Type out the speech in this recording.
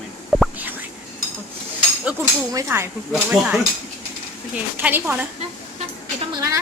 เออคุณครูไม่ถ่ายคุณครูไม่ถ่าย โอเค แค่นี้พอนะ กินปลาหมึกแล้วนะ